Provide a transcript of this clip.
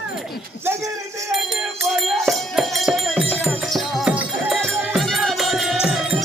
எங்கிருந்து எங்கே போற?